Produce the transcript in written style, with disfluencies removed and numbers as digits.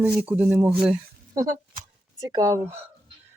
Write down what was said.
Нікуди не могли. Цікаво.